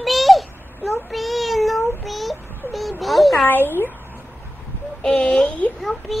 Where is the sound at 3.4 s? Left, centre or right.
Left.